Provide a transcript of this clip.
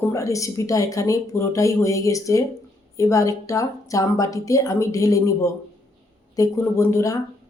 কুমড়া রেসিপিটা এখানে পুরোটাই হয়ে গেছে। এবার একটা জাম বাটিতে আমি ঢেলে নিব। দেখুন বন্ধুরা।